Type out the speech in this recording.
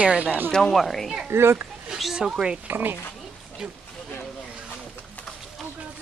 Care of them. Don't worry. Look, she's so grateful. Come here.